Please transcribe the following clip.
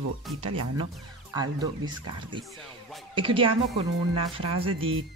Italiano Aldo Viscardi. E chiudiamo con una frase di